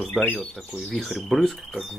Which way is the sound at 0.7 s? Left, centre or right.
Centre.